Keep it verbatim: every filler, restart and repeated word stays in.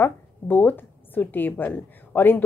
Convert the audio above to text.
Both suitable. और इन।